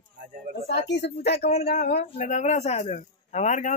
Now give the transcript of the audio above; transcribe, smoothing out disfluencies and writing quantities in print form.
और काकी से पूछा कौन गाँव हो, लदबरा शायद हो। हमारे गाँव।